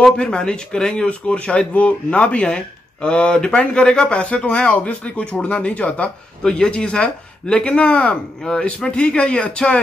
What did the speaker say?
वो फिर मैनेज करेंगे उसको, और शायद वो ना भी आए, डिपेंड करेगा। पैसे तो हैं ऑब्वियसली, कोई छोड़ना नहीं चाहता, तो ये चीज़ है। लेकिन ना इसमें ठीक है, ये अच्छा है।